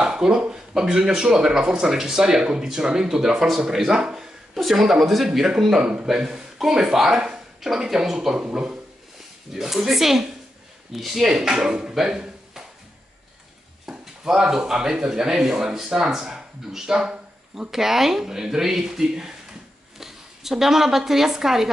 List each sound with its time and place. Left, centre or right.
0.1 s a sound: centre
0.4 s speech: centre
8.5 s speech: right
9.5 s speech: centre
13.8 s a sound: centre
14.6 s speech: centre
17.6 s a woman's voice: centre